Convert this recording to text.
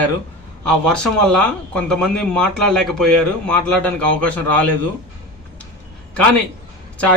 ఆ వర్షం వల్ల కొంతమంది మాట్లాడలేకపోయారు, మాట్లాడడానికి అవకాశం రాలేదు. కానీ.